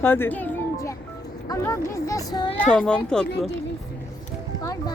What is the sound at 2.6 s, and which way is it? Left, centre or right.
Speech, centre.